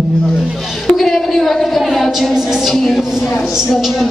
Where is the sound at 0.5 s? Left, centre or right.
Centre.